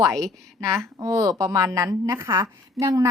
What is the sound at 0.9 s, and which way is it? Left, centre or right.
A woman's voice, right.